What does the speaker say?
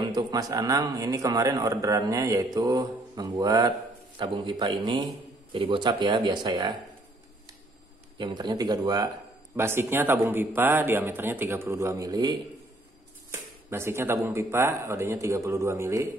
Untuk Mas Anang ini kemarin orderannya yaitu membuat tabung pipa ini jadi bocap ya, biasa ya. Diameternya 32. Basicnya tabung pipa diameternya 32 mili. Basicnya tabung pipa OD-nya 32 mili.